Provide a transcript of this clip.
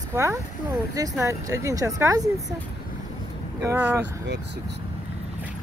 Москва. Ну, здесь на один час разница. Да, сейчас 20.